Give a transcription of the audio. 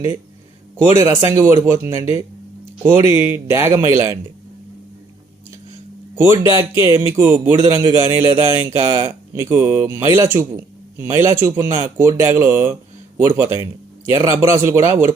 కోడి రసంగి ఓడిపోతుందండి. కోడి డాగ మైల అండి. కోడి డాగ్కే మీకు బూడిద రంగు కానీ లేదా ఇంకా మీకు మైలా చూపు ఉన్న కోడి డాగలో ఓడిపోతాయండి. ఎర్ర అబ్బరాసులు కూడా.